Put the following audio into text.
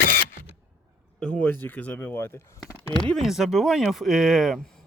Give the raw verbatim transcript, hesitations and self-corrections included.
Гвоздики забивати. І рівень забивання е,